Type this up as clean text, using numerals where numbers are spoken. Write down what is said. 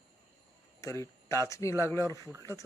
तरी टाचणी लागल्यावर फुटलंच.